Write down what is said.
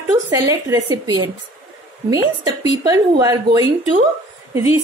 To select recipients means the people who are going to receive.